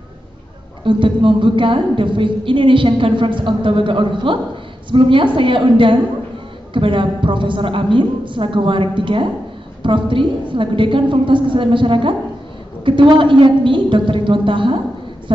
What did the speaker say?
Untuk membuka the Fifth Indonesian Conference on Tobacco and Health, sebelumnya saya undang kepada Profesor Amin selaku Warek 3, Prof. Tri selaku Dekan Fakultas Kesehatan Masyarakat, Ketua IATMI Dr. Ridwan Taha,